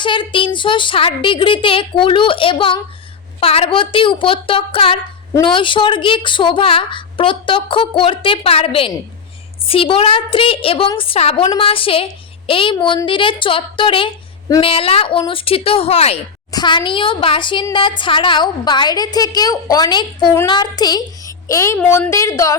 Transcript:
360 ডিগ্রিতে কুলু এবং পার্বতী উপত্যকার নৈসর্গিক শোভা প্রত্যক্ষ করতে পারবেন। শিবরাত্রি এবং শ্রাবণ মাসে এই মন্দিরের চত্বরে মেলা অনুষ্ঠিত হয়। স্থানীয় বাসিন্দা ছাড়াও বাইরে থেকেও অনেক পুণ্যার্থী এই মন্দির।